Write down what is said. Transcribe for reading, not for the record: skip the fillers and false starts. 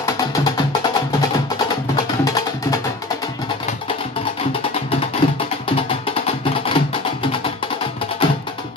(no speech)